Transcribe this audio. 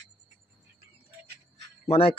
ମାନେ।